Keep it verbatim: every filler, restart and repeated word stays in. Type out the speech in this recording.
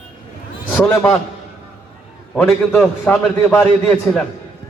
সোলেমান, উনি কিন্তু সামনের দিকে বাড়িয়ে দিয়েছিলেন।